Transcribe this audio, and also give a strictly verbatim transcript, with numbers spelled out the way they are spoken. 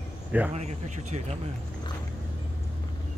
Yeah. I want to get a picture too. Don't move.